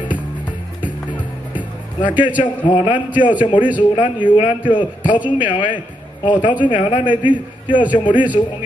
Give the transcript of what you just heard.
那继续吼，咱这个常务理事，咱由咱这个头祖庙的，哦，头祖庙，咱的这个常务理事王。